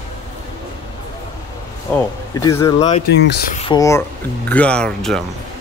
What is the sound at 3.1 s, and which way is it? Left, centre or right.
Speech, left.